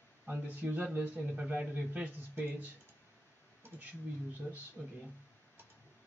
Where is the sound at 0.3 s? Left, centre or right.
Right.